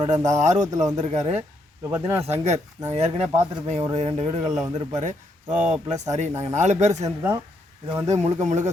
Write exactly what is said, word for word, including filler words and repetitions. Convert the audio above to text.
அந்த ஆர்வத்தில் வந்திருக்காரு. இப்போ பார்த்தீங்கன்னா சங்கர், நாங்கள் ஏற்கனவே பார்த்துருப்பேன், ஒரு ரெண்டு வீடுகளில் வந்திருப்பார். ஸோ ப்ளஸ் ஹரி, நாங்கள் நாலு பேர் சேர்ந்து தான் இதை வந்து முழுக்க முழுக்க.